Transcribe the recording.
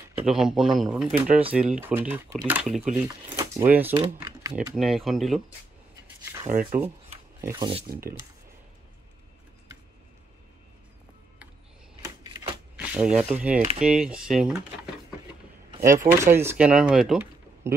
এইটো সম্পূৰ্ণ নতুন প্ৰিণ্টাৰ, চিল খুলি খুলি খুলি খুলি গৈ আছোঁ। এইপিনে এইখন দিলোঁ আৰু এইটো এইখন এইপিনে দিলোঁ। আৰু ইয়াতো সেই একেই same A4 size scanner হয় এইটো।